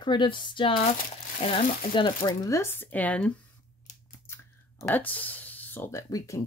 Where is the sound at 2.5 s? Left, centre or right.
Left.